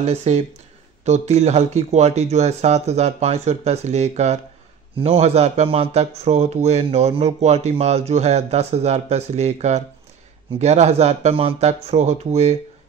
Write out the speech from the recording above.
से तो तिल हल्की क्वालिटी जो है 7,500 रुपये से लेकर 9,000 रुपये मान तक फ़रोख्त हुए। नॉर्मल क्वालिटी माल जो है 10,000 रुपये से लेकर 11,000 रुपये मान तक फ़रोख्त हुए।